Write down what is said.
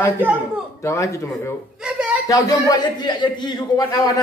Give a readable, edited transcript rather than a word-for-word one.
Accituma. Taw accituma few. Taw jombo a ƴetti ko waɗa wana.